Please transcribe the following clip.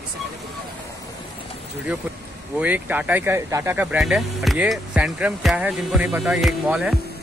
जूडियो वो एक टाटा का ब्रांड है। और ये सेंट्रम क्या है जिनको नहीं पता, ये एक मॉल है।